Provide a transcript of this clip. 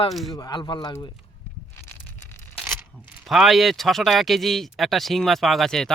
আলফাল লাগবে। ভাই, এ 600 টাকা কেজি একটা শিং মাছ পাওয়া গেছে।